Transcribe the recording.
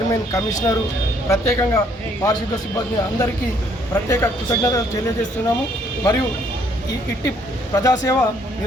Chairman, commissioner, ప్రత్యేకంగా పారిశుద్ధ సిబ్బంది అందరికీ ప్రత్యేక కృతజ్ఞతలు తెలియజేస్తున్నాము. మరియు ఇట్టి ప్రజాసేవ.